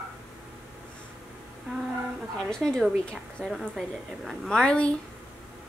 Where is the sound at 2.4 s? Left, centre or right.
Centre.